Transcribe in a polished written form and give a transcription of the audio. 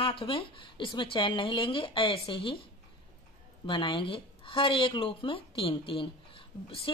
हाथ में इसमें चैन नहीं लेंगे, ऐसे ही बनाएंगे। हर एक लूप में 3 3।